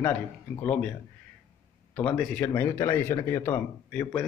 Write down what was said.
En Colombia toman decisiones. Imagínese usted las decisiones que ellos toman. Ellos pueden